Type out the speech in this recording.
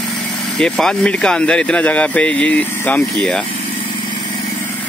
ये 5 मिनट का अंदर इतना जगह पे ये काम किया।